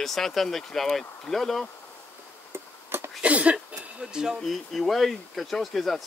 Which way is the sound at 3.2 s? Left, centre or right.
Right.